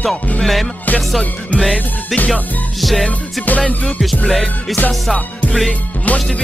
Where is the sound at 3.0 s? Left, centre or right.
Left.